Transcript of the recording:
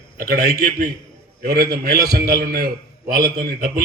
అక్కడ ఐకేపీ ఎవరైతే మహిళా సంఘాలు ఉన్నాయో వాళ్ళతోని డబ్బులు.